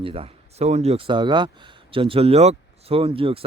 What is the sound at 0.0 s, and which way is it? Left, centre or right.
Speech, right.